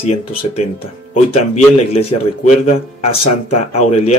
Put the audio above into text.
170. Hoy también la Iglesia recuerda a Santa Aureliana.